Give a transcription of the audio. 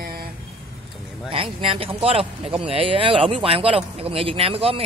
Công nghệ mới. Hãng Việt Nam chứ không có đâu. Này công nghệ lộn nước ngoài không có đâu, này công nghệ Việt Nam mới có mấy.